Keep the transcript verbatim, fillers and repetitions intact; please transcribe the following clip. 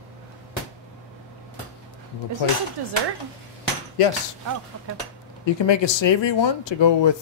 Is this a dessert? Yes. Oh, okay. You can make a savory one to go with.